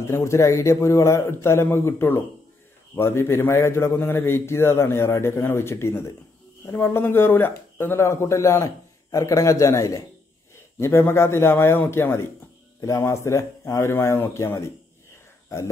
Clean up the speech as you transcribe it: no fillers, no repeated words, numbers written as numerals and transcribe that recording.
അതിനെക്കുറിച്ചൊരു idea ഇപ്പോൾ ഒരു വള എടുത്താലേ നമുക്ക് കിട്ടുള്ളൂ. അപ്പോൾ അത് ഈ പെരുമഴ കച്ചവടമൊക്കെ ഒന്നിങ്ങനെ വെയിറ്റ് ചെയ്തതാണ് ഏറാടിയൊക്കെ അങ്ങനെ വെച്ചിട്ടിരുന്നത്. അതിന് വെള്ളമൊന്നും കയറൂല എന്നുള്ള കണക്കൂട്ടെല്ലാണ്. ഇറക്കിടം കജ്ജാനായില്ലേ. ഇനിയിപ്പോൾ നമുക്ക് ആ തുലാമായ നോക്കിയാൽ മതി, തുലാമാസത്തിലെ ആ ഒരു മായ നോക്കിയാൽ മതി. അല്ല.